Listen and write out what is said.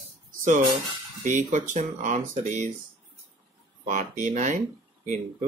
So D question answer is 49 into.